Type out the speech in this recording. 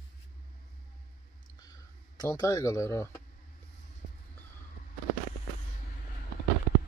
Então tá aí, galera, ó.